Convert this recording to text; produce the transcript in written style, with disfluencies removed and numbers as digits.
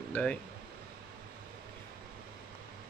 Đấy.